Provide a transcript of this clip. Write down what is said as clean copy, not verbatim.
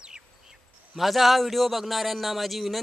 माझा हा व्हिडिओ बघणाऱ्यांना माझी विनंती.